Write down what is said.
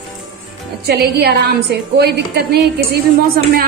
चलेगी आराम से, कोई दिक्कत नहीं, किसी भी मौसम में।